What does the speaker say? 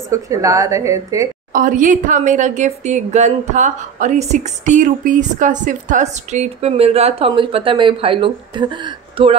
उसको खिला रहे थे। और ये था मेरा गिफ्ट, ये गन था और ये 60 रुपीज़ का सिर्फ था, स्ट्रीट पे मिल रहा था। मुझे पता है मेरे भाई लोग थोड़ा।